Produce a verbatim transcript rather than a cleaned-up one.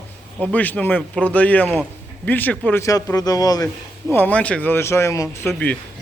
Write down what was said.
Обично ми продаємо, більших поросят продавали, ну а менших залишаємо собі.